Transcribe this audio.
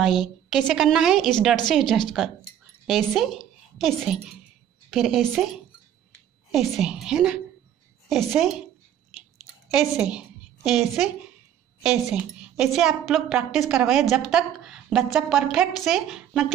कैसे करना है, इस डॉट से इस डॉट कर, ऐसे ऐसे, फिर ऐसे ऐसे, है ना, ऐसे ऐसे ऐसे ऐसे ऐसे आप लोग प्रैक्टिस करवाइए जब तक बच्चा परफेक्ट से।